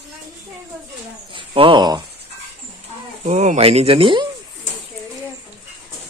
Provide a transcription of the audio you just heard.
অ' মাইনীজনী।